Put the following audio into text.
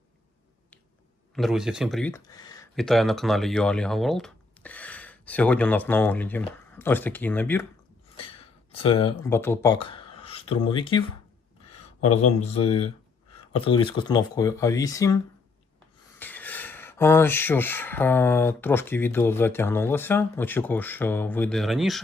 Друзі, всім привіт! Вітаю на каналі UA Lego World. Сьогодні у нас на огляді ось такий набір. Це Battle Pack штурмовиків разом з артилерійською установкою А8. Що ж, трошки відео затягнулося. Очікував, що вийде раніше.